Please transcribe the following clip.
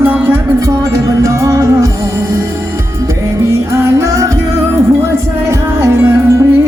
ลองแค่เป็นฟอได้บ่น้อง Baby I love you หัวใจอ้ายมันเรี